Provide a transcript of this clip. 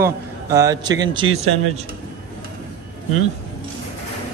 Chicken cheese sandwich.